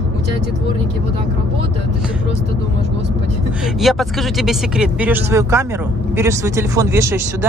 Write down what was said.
У тебя эти дворники вот так работают, и ты просто думаешь: господи. Я подскажу тебе секрет. Берешь свою камеру, берешь свой телефон, вешаешь сюда.